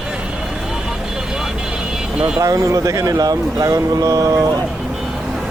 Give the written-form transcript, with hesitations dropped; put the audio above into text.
আমরা ড্রাগনগুলো দেখে নিলাম। ড্রাগনগুলো।